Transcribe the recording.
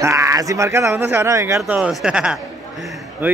Ah, si marcan a uno se van a vengar todos. Muy